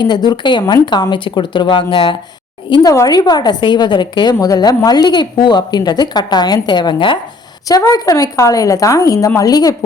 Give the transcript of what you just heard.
இந்த துர்க்கையம்மன் காமிச்சு கொடுத்துருவாங்க. இந்த வழிபாட்டை செய்வதற்கு முதல்ல மல்லிகை பூ அப்படின்றது கட்டாயம் தேவைங்க. செவ்வாய்க்கிழமை காலையில தான் இந்த மல்லிகை பூ.